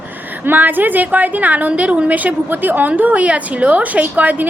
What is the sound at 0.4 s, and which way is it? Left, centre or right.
A woman's voice, right.